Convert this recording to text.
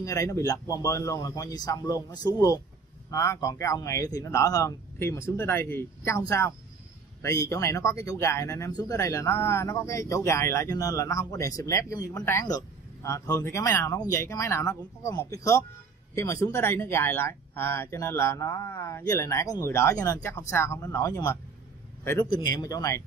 Ở đây nó bị lật qua bên luôn là coi như xong luôn, nó xuống luôn. Đó, còn cái ông này thì nó đỡ hơn, khi mà xuống tới đây thì chắc không sao, tại vì chỗ này nó có cái chỗ gài nên em xuống tới đây là nó có cái chỗ gài lại, cho nên là nó không có đè xịp lép giống như cái bánh tráng được. Thường thì cái máy nào nó cũng vậy, cái máy nào nó cũng có một cái khớp, khi mà xuống tới đây nó gài lại, cho nên là nó với lại nãy có người đỡ cho nên chắc không sao, không đến nổi, nhưng mà phải rút kinh nghiệm ở chỗ này.